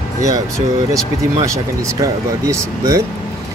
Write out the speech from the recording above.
Yeah, so that's pretty much I can describe about this bird.